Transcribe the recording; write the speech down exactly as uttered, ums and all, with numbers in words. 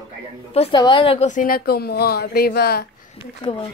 Pues estaba la cocina como arriba, como.